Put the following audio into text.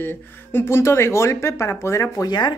Un punto de golpe para poder apoyar.